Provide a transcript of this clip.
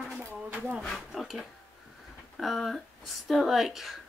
Okay. Still like.